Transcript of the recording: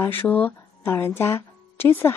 说：“老人家，这次。”